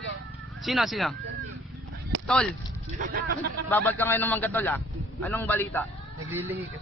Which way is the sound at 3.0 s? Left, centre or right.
Right.